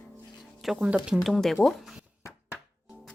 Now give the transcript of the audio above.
조금 더 빈둥대고.